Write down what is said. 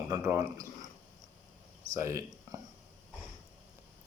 ร้อนๆ ใส่